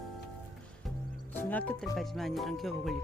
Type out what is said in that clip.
중학교 때까지만 이런 교복을.